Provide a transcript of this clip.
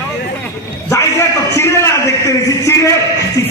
যাই যাই তো চিরেলা দেখতে গেছি, চিরে।